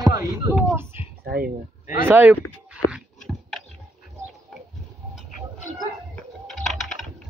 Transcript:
सही है। सही।